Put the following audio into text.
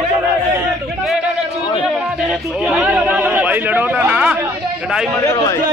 भाई लड़ो तो ना, लड़ाई मत करो भाई।